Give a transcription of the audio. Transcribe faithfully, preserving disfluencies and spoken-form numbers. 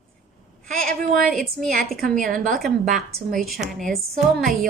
Hi everyone! It's me, Ate Camille, and welcome back to my channel. So ngayon,